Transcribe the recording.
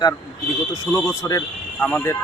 বিগত 16 বছরের আমাদের।